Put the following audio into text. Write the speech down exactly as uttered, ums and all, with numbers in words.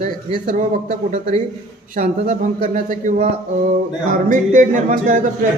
हे सर्व बघता कुठंतरी शांतता भंग करण्याचा किंवा अ, धार्मिक तेढ निर्माण करायचा प्रयत्न.